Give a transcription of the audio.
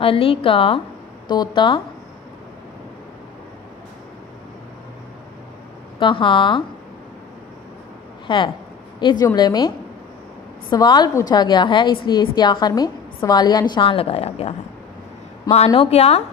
अली का तोता कहाँ है। इस जुमले में सवाल पूछा गया है, इसलिए इसके आखिर में सवालिया निशान लगाया गया है। मानो क्या?